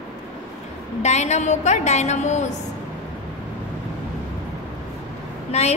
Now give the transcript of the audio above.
Dynamo का dynamos. Knife.